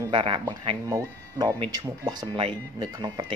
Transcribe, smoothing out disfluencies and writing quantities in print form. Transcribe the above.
តារាបង្ហាញម៉ូដដ៏មានឈ្មោះបោះសម្លេងនៅក្នុងប្រទេស។